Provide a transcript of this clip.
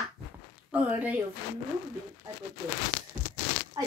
Already of you being I got this. I